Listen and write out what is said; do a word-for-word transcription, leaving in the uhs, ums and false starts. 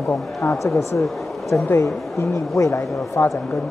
工。那这个是针对因应未来的发展跟。